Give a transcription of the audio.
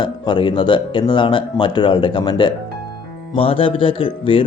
പറയുന്നത് എന്നതാണ് മറ്റൊരാളുടെ കമൻറ്റ്. മാതാപിതാക്കൾ.